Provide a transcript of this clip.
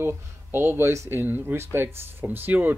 always in respects from 0